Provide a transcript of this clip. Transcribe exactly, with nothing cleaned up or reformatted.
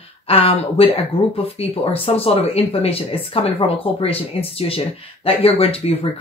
um, with a group of people or some sort of information is coming from a corporation institution that you're going to be